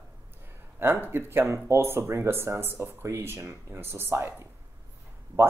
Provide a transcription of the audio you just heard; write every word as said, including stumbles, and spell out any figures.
And it can also bring a sense of cohesion in society. But